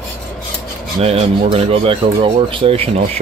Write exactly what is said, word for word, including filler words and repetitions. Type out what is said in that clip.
And then we're gonna go back over to our workstation. I'll show